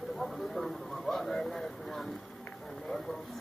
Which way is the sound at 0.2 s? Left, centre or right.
Centre.